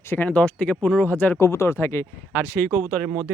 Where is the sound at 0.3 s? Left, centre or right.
Left.